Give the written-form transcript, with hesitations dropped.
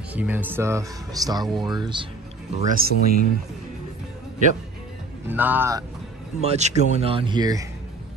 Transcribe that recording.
He-Man stuff, Star Wars, wrestling. Yep, not much going on here.